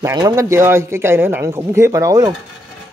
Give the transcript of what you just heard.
Nặng lắm các anh chị ơi, cái cây này nặng khủng khiếp mà nói luôn.